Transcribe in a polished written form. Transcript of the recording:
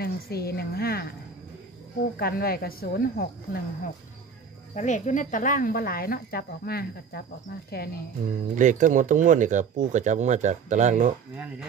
14 15 คู่กันไว้ก็ 06 16 ก็เลขอยู่ในตารางบ่หลายเนาะ จับออกมาก็จับออกมาแค่นี้ เลขทั้งหมดทั้งมวลนี่ก็ปู่ก็จับออกมาจากตารางเนาะ แม่นเด